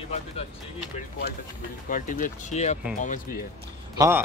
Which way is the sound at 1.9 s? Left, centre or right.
Left.